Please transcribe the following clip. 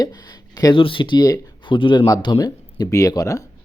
খেজুর ছিটিয়ে হুজুরের মাধ্যমে বিয়ে করা।